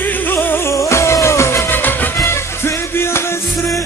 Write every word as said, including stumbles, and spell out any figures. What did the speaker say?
Tebi ja nesre.